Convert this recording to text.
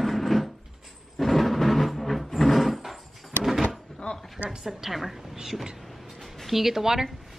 Oh, I forgot to set the timer. Shoot. Can you get the water?